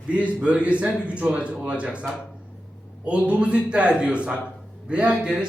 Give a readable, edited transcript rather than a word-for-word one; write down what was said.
Biz bölgesel bir güç olacaksak, olduğumuzu iddia ediyorsak veya geniş